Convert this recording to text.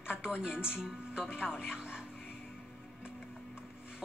她多年轻，多漂亮。